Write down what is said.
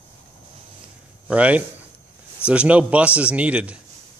Right? So there's no buses needed.